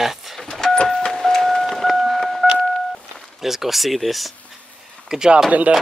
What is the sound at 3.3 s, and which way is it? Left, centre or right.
Speech, centre.